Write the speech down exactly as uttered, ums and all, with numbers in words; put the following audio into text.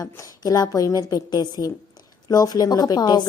ఇలా పొయ్యి మీద పెట్టేసి లో ఫ్లేమ్లో పెట్టేసి.